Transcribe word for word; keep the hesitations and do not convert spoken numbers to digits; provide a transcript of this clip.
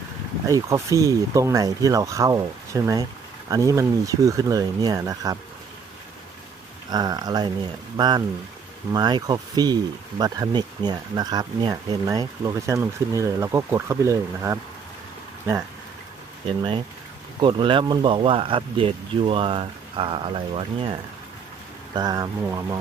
ไอ้ coffee ตรงไหนที่เราเข้าใช่ไหม อันนี้มันมีชื่อขึ้นเลยเนี่ยนะครับ อ่าอะไรเนี่ย บ้านไม้ Coffee Botanic เนี่ยนะครับ เนี่ยเห็นไหม location มันขึ้นนี่เลย เราก็กดเข้าไปเลยนะครับ เนี่ย เห็นไหม กดมาแล้วมันบอกว่า update your อ่าอะไรวะเนี่ย ตามัวมอง